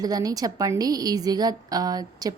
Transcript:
అని చెప్పండి, ఈజీగా.